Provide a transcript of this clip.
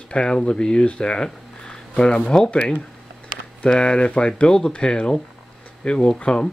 Panel to be used at, but I'm hoping that if I build the panel, it will come.